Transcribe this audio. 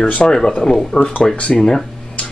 Sorry about that little earthquake scene there.